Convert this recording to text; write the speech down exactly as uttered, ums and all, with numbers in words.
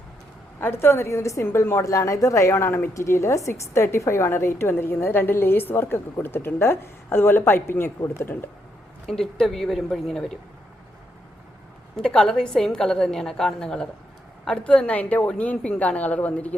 അടുത്ത് വന്നിരിക്കുന്നത് ഒരു സിമ്പിൾ മോഡലാണ്. ഇത് റയോൺ ആണ് material. Six thirty five ആണ് റേറ്റ് വന്നിരിക്കുന്നത്. രണ്ട് ലേസ് വർക്കൊക്കെ കൊടുത്തിട്ടുണ്ട്. അതുപോലെ പൈപ്പിംഗ് ഒക്കെ കൊടുത്തിട്ടുണ്ട്. ഇതിന്റെ ഇട്ട വ്യൂ വരുമ്പോൾ ഇങ്ങനെ വരും. ഇതിന്റെ കളർ ഈ സെയിം കളർ തന്നെയാണ് കാണുന്ന കളർ. അടുത്ത് തന്നെ അതിന്റെ ഒനിയൻ പിങ്കാണ് കളർ വന്നിരിക്കുന്നത്.